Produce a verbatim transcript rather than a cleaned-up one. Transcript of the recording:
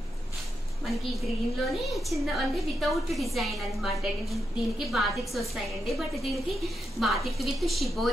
మనకి గ్రీన్ లోనే చిన్న అంటే వితౌట్ డిజైన్ అనమాట అండి. దీనికి బాతిక్స్ వస్తాయండి, బట్ దీనికి batik with shibori.